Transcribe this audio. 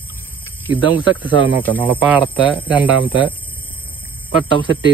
ഇത് നമുക്ക് സക്സസ് ആവാൻ നോക്കാം. നമ്മളെ പാടത്തെ രണ്ടാമത്തെ വട്ടം സെറ്റ്.